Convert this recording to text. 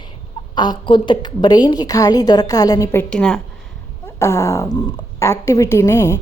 ఆ కొంత బ్రెయిన్కి ఖాళీ దొరకాలని పెట్టిన యాక్టివిటీనే.